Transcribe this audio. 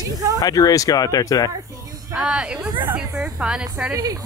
How'd your race go out there today? It was super fun. It started